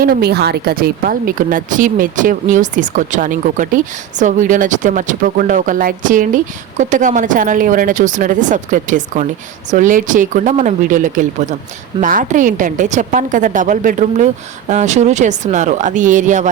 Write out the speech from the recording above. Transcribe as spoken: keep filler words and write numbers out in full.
నేను మీ హారిక జైపాల్. మీకు నచ్చి మెచ్చే న్యూస్ తీసుకొచ్చాను ఇంకొకటి. సో వీడియో నచ్చితే మర్చిపోకుండా ఒక లైక్ చేయండి. కొత్తగా మన ఛానల్ని ఎవరైనా చూస్తున్నట్టయితే సబ్స్క్రైబ్ చేసుకోండి. సో లేట్ చేయకుండా మనం వీడియోలోకి వెళ్ళిపోదాం. మ్యాటర్ ఏంటంటే, చెప్పాను కదా, డబల్ బెడ్రూమ్లు షురూ చేస్తున్నారు. అది ఏరియా.